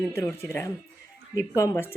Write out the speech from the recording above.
ಅಂತ ನೋಡ್ತಿದ್ರಾ? Lip balm.